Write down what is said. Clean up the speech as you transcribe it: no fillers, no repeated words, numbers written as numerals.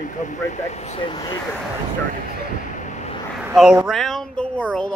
And come right back to San Diego where I started from. Around the world.